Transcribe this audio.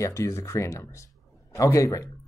You have to use the Korean numbers. Okay, great.